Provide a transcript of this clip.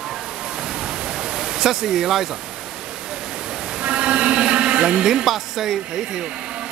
Sexy Eliza 0.84起跳。